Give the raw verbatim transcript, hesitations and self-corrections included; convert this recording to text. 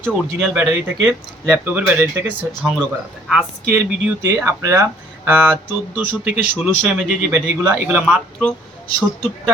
Original battery থেকে, ল্যাপটপের battery থেকে সংগ্রহ করা। আজকের ভিডিওতে আপনারা চোদ্দোশো থেকে ষোলোশো এমএজের যে ব্যাটারিগুলো, এগুলো মাত্র সত্তর টাকা।